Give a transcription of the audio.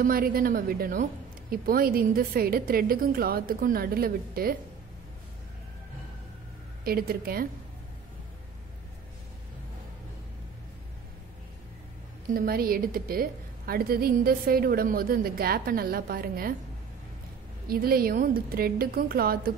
மாதிரி தான் நம்ம விடணும். இப்போ இது இந்த சைடு த்ரெட்டுக்கும் கிளாத்துக்கும் நடுவில் விட்டு எடுத்திருக்கேன். இந்த மாதிரி எடுத்துட்டு அடுத்தது இந்த சைடு விடும் போது அந்த கேப்பை நல்லா பாருங்கள். இதுலேயும் இந்த த்ரெட்டுக்கும் கிளாத்துக்கும்.